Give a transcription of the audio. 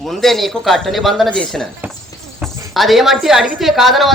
ముందే నీకు కట్టు నిబంధన చేసిన. అదేమంటే అడిగితే కాదన.